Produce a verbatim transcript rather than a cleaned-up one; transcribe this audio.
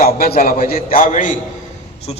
अभ्यास झाला पाहिजे. त्यावेळी.